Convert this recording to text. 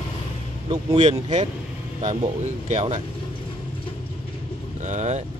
Đúc nguyên hết toàn bộ cái kéo này. Đấy.